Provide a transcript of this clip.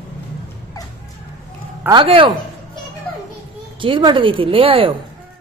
आ गए हो? चीज बंट रही थी, ले आए हो?